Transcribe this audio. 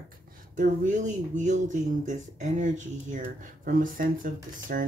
They're really wielding this energy here from a sense of discernment.